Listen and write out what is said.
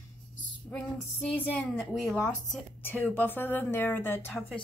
Spring season, we lost to both of them. They're the toughest.